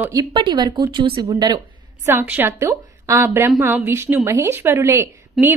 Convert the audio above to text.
ఇప్పటి వరకు చూసి ఉండరు. సాక్షాత్తు ఆ బ్రహ్మ విష్ణు మహేశ్వరులే మీ.